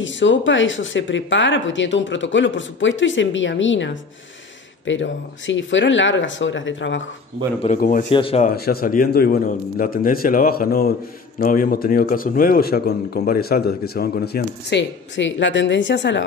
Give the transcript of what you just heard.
Y sopa, eso se prepara, porque tiene todo un protocolo, por supuesto, y se envía a Minas. Pero sí, fueron largas horas de trabajo. Bueno, pero como decía, ya saliendo y bueno, la tendencia a la baja, no habíamos tenido casos nuevos, ya con varias altas que se van conociendo. Sí, la tendencia es a la